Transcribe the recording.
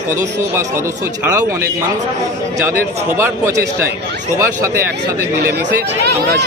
সদস্য বা সদস্য ছাড়াও অনেক মানুষ, যাদের সবার প্রচেষ্টায় সবার সাথে একসাথে মিলেমিশে আমরা।